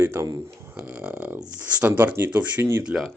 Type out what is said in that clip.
Там в стандартній товщині для.